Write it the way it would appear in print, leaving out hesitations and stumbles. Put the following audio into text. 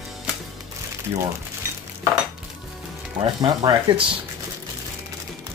Your rack mount brackets.